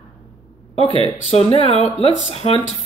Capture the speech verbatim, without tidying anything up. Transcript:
Okay, so now let's hunt.